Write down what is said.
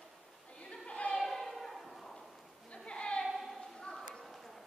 You look at him. Look at him.